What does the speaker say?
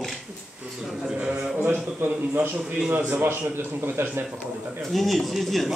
Олеже, тобто наша Україна за вашими підрахунками теж не проходить, так? Ні.